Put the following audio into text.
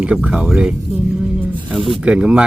กับเขาเลย นี่หน่วยหนึ่ง ทางกูเกิลก็มัก